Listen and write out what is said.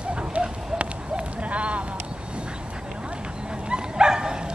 Brava.